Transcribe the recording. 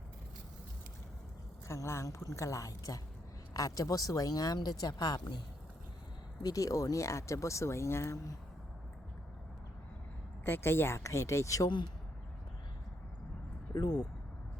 ข้างล่างพุ้นก็หลายจ้ะ อาจจะบ่สวยงามเด้อจ้ะภาพนี่ วิดีโอนี่อาจจะบ่สวยงาม แต่ก็อยากให้ได้ชมลูก